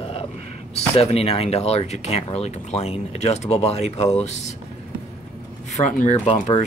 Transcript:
$79, you can't really complain. Adjustable body posts, front and rear bumpers.